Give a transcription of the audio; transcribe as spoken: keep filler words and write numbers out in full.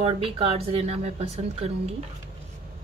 और भी कार्ड्स लेना मैं पसंद करूँगी।